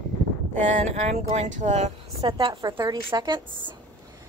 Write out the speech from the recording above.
Then I'm going to set that for 30 seconds.